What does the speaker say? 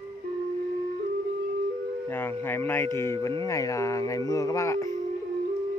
Ngày hôm nay thì vẫn ngày là ngày mưa các bác ạ.